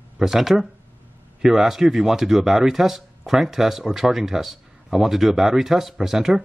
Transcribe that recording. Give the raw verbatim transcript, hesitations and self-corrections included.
Press enter. Here I ask you if you want to do a battery test, crank test, or charging test. I want to do a battery test, press enter.